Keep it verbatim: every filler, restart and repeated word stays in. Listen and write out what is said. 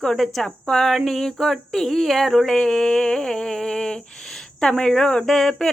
கொடு சப்பாணி கொட்டி அருளே. தமிழோடு.